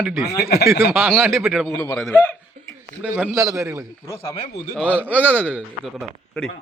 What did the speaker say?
ഇത് മാങ്ങാണ്ടിയെ പറ്റിയാണ് കൂടുതലും പറയുന്നത്. ഇവിടെ എന്താണ് കാര്യങ്ങളൊക്കെ? ബ്രോ, സമയം പോകുന്നു. റെഡി.